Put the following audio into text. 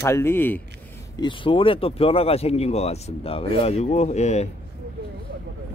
달리 이 수온에 또 변화가 생긴 것 같습니다. 그래가지고 예.